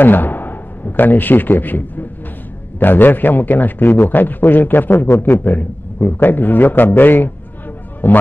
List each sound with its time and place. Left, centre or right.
0.0 s a man's voice: left
5.0 s a man's voice: left
5.4 s a man's voice: left